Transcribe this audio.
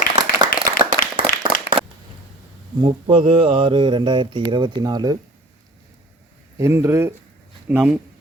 30/6/2024 இன்று நம்.